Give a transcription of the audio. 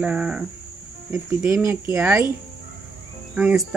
La epidemia que hay, han estado.